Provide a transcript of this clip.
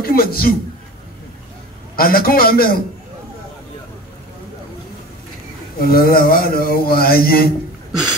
Kí mọ̀ zù ànàkún wà mẹ́rin ọ̀lọ́lá wà lọ́wọ́ ayé.